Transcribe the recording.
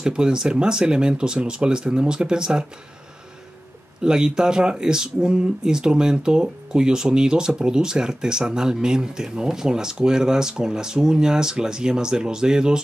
Que pueden ser más elementos en los cuales tenemos que pensar. La guitarra es un instrumento cuyo sonido se produce artesanalmente, ¿no? Con las cuerdas, con las uñas, las yemas de los dedos.